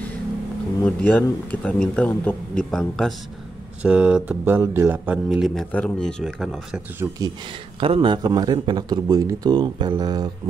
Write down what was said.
Kemudian kita minta untuk dipangkas setebal 8 mm menyesuaikan offset Suzuki. Karena kemarin pelek turbo ini tuh pelek.